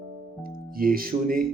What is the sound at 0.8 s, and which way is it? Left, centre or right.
Speech, right.